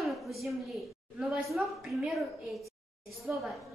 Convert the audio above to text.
У земли, но возьмем, к примеру, эти слова.